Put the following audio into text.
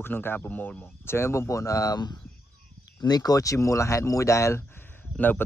ក្នុងការប្រមូលមកអញ្ចឹងបងប្អូនអឺនេះក៏ជាមូលហេតុមួយដែលនៅ។